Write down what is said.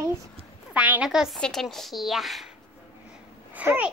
Fine, I'll go sit in here. All right.